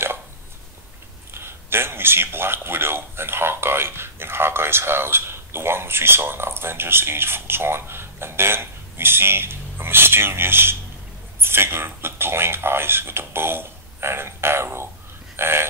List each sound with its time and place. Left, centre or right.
1.3 s a man's voice: right
15.3 s dog: right